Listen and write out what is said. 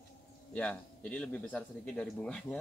Ya, jadi lebih besar sedikit dari bunganya.